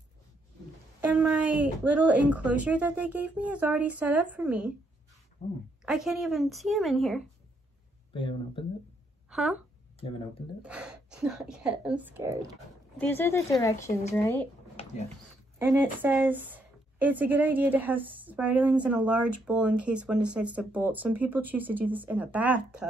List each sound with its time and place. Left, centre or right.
1.0 s speech: centre
5.9 s speech: centre
8.1 s a woman's voice: centre
9.3 s speech: centre
10.6 s speech: centre
13.0 s a woman's voice: centre
15.6 s speech: centre